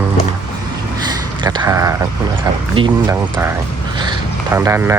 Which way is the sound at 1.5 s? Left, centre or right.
Centre.